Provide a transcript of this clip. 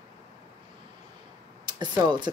So to